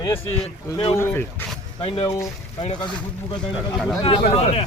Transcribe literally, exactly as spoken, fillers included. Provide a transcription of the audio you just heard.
એસી, નેવું, ત્રણ નેવું, ત્રણ એકાસી, ખુશબુ, ત્રણ એકાસી.